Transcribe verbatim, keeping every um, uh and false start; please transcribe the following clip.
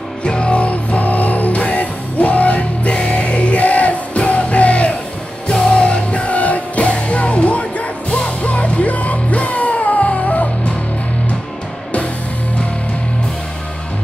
Over it one day and the man's gonna get. No one can fuck like you.